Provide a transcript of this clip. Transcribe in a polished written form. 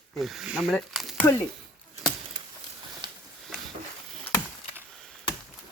നമ്മൾ കൊള്ളി.